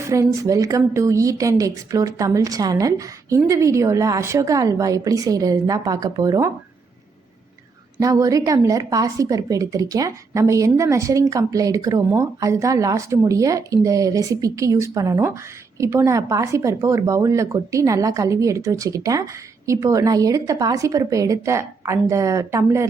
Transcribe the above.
Friends, welcome to eat and explore Tamil channel. இந்த வீடியோவில் அசோகா அல்வா எப்படி செய்கிறதுன்னு தான் பார்க்க போகிறோம். நான் ஒரு டம்ளர் பாசிப்பருப்பு எடுத்திருக்கேன். நம்ம எந்த மெஷரிங் கப்பில் எடுக்கிறோமோ அதுதான் லாஸ்ட்டு முடிய இந்த ரெசிபிக்கு யூஸ் பண்ணணும். இப்போது நான் பாசிப்பருப்பை ஒரு பவுலில் கொட்டி நல்லா கழுவி எடுத்து வச்சுக்கிட்டேன். இப்போது நான் எடுத்த பாசிப்பருப்பை எடுத்த அந்த டம்ளர்.